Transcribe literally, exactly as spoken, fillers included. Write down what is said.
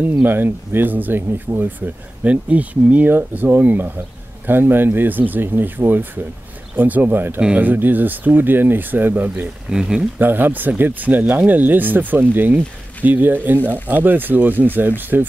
Mein Wesen sich nicht wohlfühlen. Wenn ich mir Sorgen mache, kann mein Wesen sich nicht wohlfühlen. Und so weiter. Mhm. Also dieses Tu dir nicht selber weh. Mhm. Da gibt es eine lange Liste mhm. von Dingen, die wir in der Arbeitslosen-Selbsthilfe